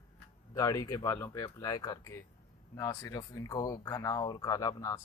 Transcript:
दाढ़ी के बालों पे अप्लाई करके ना सिर्फ इनको घना और काला बना।